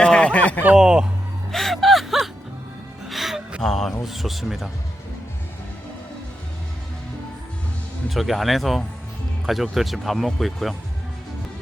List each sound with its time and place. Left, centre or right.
0.0 s a sound: centre
0.8 s speech: centre
1.5 s music: centre
3.6 s speech: centre
8.1 s speech: centre